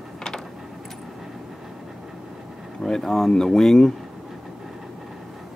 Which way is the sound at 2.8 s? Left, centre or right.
Centre.